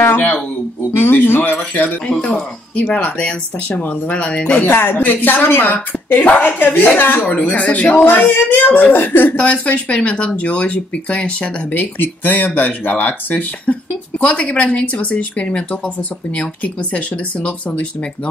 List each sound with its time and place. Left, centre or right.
0.1 s a sound: left
2.1 s a woman's voice: centre; by 7.2 s left
7.2 s a woman's voice: left
9.4 s a woman's voice: left